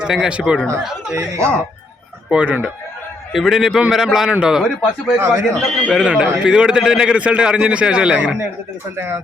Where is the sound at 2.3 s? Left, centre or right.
Centre.